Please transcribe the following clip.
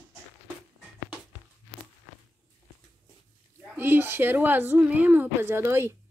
Ixi, era o azul mesmo, rapaziada. Olha aí.